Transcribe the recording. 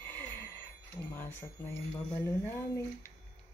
Pumasok na yung babalo namin.